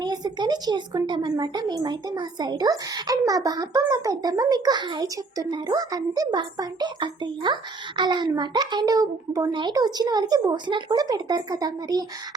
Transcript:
కానీ చేసుకుంటాం అనమాట మేమైతే మా సైడు. అండ్ మా బాప మా పెద్దమ్మ మీకు హాయ్ చెప్తున్నారు. అంతే, బాప అంటే అత్తయ్య అలా అనమాట. అండ్ నైట్ వచ్చిన వాళ్ళకి భోజనాలు కూడా పెడతారు కదా మరి.